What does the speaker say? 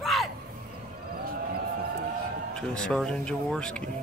Drill Sergeant Jaworski.